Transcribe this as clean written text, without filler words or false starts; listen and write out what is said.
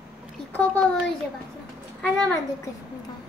이 커버로 이제 마지막 하나 만들겠습니다.